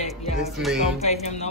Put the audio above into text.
It's me. Don't pay him no.